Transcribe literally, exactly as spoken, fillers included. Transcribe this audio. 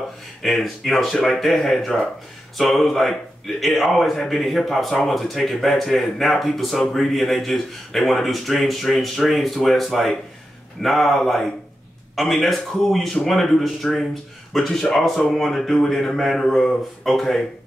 And you know, shit like that had dropped. So it was like, it always had been in hip hop, so I wanted to take it back to that. Now people so greedy and they just, they want to do streams, streams, streams, to where it's like, nah, like, I mean, that's cool. You should want to do the streams, but you should also want to do it in a manner of, okay,